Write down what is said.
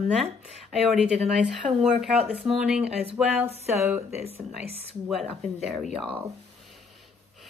There. I already did a nice home workout this morning as well, so there's some nice sweat up in there, y'all.